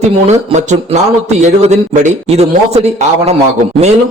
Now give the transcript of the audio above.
3 மற்றும் 470 படி இது மோசடி ஆவணமாகும். மேலும்